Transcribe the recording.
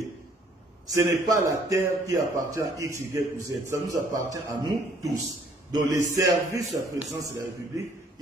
Ce n'est pas la terre qui appartient à X, Y ou Z, ça nous appartient à nous tous. Donc les services de la présidence de la République.